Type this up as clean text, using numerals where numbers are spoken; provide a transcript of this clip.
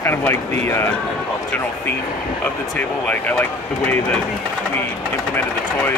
Kind of like the general theme of the table. Like, I like the way that we implemented the toys.